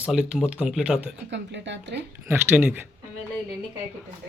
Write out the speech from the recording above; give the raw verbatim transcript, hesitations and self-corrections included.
ಮಸಾಲೆ ತುಂಬೋದು ಕಂಪ್ಲೀಟ್ ಆತ. ಕಂಪ್ಲೀಟ್ ಆತ್ರಿ. ನೆಕ್ಸ್ಟ್ ಏನೀಗ? ಆಮೇಲೆ ಇಲ್ಲಿ ಎಣ್ಣೆ ಕಾಯಿ ಕೊಟ್ಟೇನ್ರಿ.